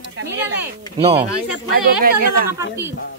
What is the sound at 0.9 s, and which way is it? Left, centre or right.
Speech, centre.